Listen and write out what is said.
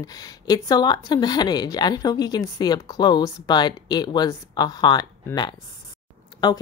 It's a lot to manage. I don't know if you can see up close, but it was a hot mess.